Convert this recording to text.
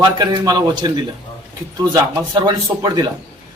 वारकऱ्यांनी मला वचन दिलं की तू जा, मला सर्वांनी सपोर्ट दिला.